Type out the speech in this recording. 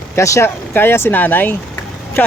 Kaya si nanay.